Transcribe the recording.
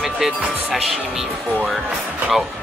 Limited sashimi for, oh,